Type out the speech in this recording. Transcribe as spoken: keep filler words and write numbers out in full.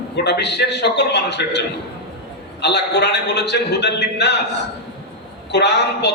গোটা বিশ্বের সকল মানুষের জন্য। আল্লাহ কোরআনে বলেছেন হুদাল লিন্নাস, কোরআন।